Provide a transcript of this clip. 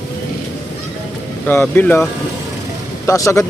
Grabe la. Taas agad.